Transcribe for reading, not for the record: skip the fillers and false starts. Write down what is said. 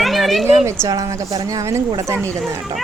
മതി, ഞാൻ വെച്ചോളാം എന്നൊക്കെ പറഞ്ഞ് അവനും കൂടെ തന്നെ ഇരുന്നു കേട്ടോ.